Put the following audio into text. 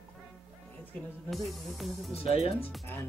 Es que no sé The Saiyans. Ah,